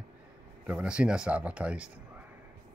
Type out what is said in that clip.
But when I seen this advertised,